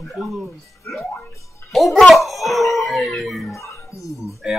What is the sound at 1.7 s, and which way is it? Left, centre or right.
A child's voice, centre.